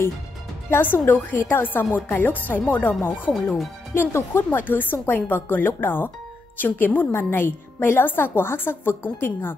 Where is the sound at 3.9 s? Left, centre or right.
Left.